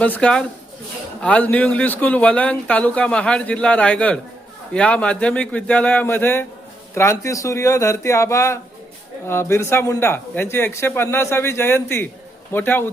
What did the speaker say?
नमस्कार. आज new English school, Walang, तालुका महाड, जिल्हा रायगड या माध्यमिक विद्यालयामध्ये क्रांतीसूर्य धरती आबा बिरसा मुंडा यांची 150वी जयंती मोठ्या.